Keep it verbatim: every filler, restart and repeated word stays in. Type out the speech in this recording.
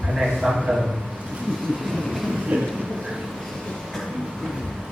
แผนกซ้ำเติม